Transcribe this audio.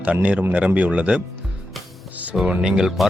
தண்ணீரும் நிரம்பியுள்ளது. ஸோ நீங்கள்.